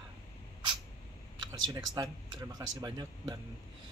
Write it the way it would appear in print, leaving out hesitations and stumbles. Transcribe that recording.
I'll see you next time. Terima kasih banyak dan.